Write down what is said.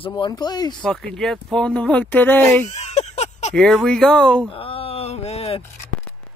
In one place. Fucking Jeff pulling them out today. Here we go. Oh, man.